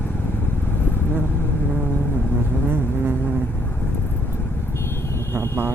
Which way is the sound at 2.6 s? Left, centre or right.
Right.